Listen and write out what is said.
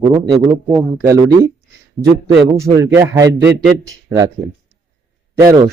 করুন। এগুলো কম ক্যালোরি যুক্ত এবং শরীরকে হাইড্রেটেড রাখে। 13।